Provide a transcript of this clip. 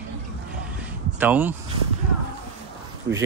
Então, o